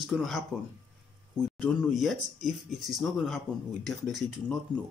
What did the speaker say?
Going to happen, we don't know yet. If it is not going to happen, we definitely do not know.